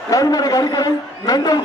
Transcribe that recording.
கருமடை கறிக்கடை மெண்டல்.